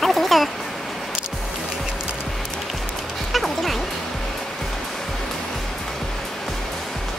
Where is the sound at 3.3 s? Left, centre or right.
Centre.